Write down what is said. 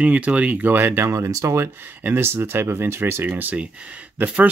Utility, you go ahead, download, install it, and this is the type of interface that you're going to see. The first